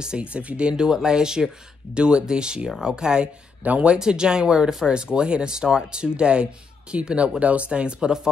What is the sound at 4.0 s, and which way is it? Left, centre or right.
Speech, centre.